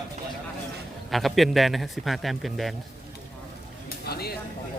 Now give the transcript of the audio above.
ครับเปลี่ยนแดนนะฮะ15 แต้มเปลี่ยนแดน